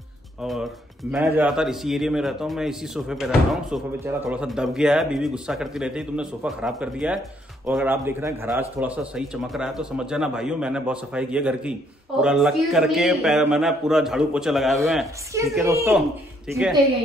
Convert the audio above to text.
और मैं ज़्यादातर इसी एरिया में रहता हूँ, मैं इसी सोफे पे रहता हूँ। सोफा बेचारा थोड़ा सा दब गया है, बीवी गुस्सा करती रहती है तुमने सोफा ख़राब कर दिया है। और अगर आप देख रहे हैं घर आज थोड़ा सा सही चमक रहा है तो समझ जाना भाइयों, मैंने बहुत सफाई की है घर की, पूरा लग करके पैर मैंने पूरा झाड़ू पोछा लगाए हुए हैं। ठीक है दोस्तों, ठीक है।